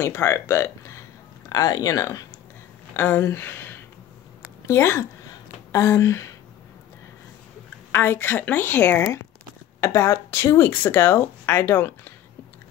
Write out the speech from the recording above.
Part, but you know, yeah, I cut my hair about 2 weeks ago. I don't